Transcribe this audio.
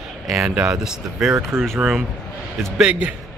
And this is the Veracruz room. It's big.